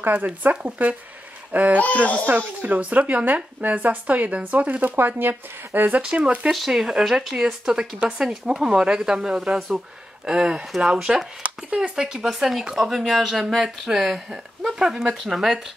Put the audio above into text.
Pokazać zakupy, które zostały przed chwilą zrobione, za 101 zł dokładnie. Zaczniemy od pierwszej rzeczy, jest to taki basenik muchomorek, damy od razu Laurze. I to jest taki basenik o wymiarze metr, no prawie metr na metr.